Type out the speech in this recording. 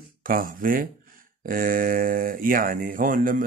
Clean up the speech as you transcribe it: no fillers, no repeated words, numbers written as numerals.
Kahve. يعني هون لما.